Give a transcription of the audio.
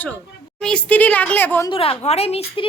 মিস্ত্রি লাগলে বন্ধুরা, ঘরে মিস্ত্রি।